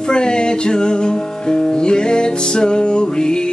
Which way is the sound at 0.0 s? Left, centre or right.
Left.